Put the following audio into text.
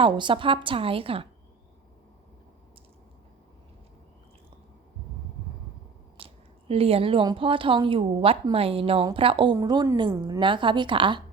ก่าสภาพใช้ค่ะ เหรียญหลวงพ่อทองอยู่วัดใหม่หนองพระองค์รุ่นหนึ่งนะคะพี่ขา